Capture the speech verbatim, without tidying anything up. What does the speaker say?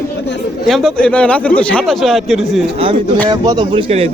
এমন তো নাসির তো সাতাশশো হাত করেছি। আমি তো প্রথম পুরস্কার।